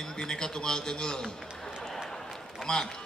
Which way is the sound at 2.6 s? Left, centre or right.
Centre.